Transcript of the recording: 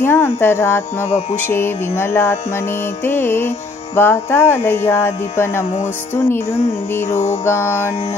अन्तरात्मवपुषे विमलात्मने ते वातालयाधिप नमोऽस्तु निरुन्धिरोगान्।